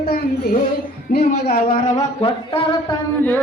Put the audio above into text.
ತಂದೆ, ನಿಮಗ ವರವ ಕೊಟ್ಟರ ತಂದೆ.